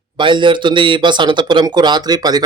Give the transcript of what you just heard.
బయలుదేరుతుంది. ఈ బస్ అనంతపురంకు రాత్రి 10.